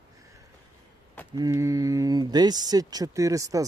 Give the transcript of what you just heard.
10 400.